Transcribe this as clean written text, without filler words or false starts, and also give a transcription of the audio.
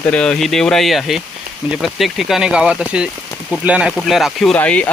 तर ही देवराई आहे. म्हणजे प्रत्येक ठिकाणी गावात अशी कुठल्या ना कुठल्या राखीव राई.